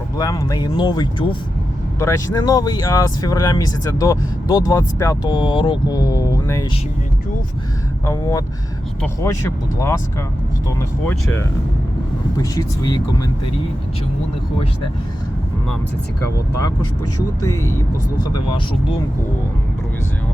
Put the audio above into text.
Проблем. В неї новий TÜV. До речі, не новий, а з февраля місяця до 25-го року в неї ще є TÜV. А от. Хто хоче, будь ласка, хто не хоче, пишіть свої коментарі, чому не хочете. Нам це цікаво також почути і послухати вашу думку, друзі.